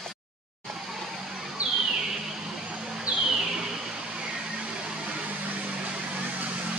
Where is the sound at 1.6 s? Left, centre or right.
Right.